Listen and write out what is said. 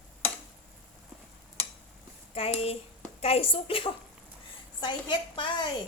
ไก่สุกแล้ว ใส่เห็ดไป